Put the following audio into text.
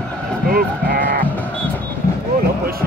Nice move. Ah. Oh, no push.